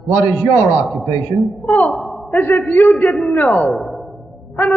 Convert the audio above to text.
What is your occupation? Oh, as if you didn't know. I'm a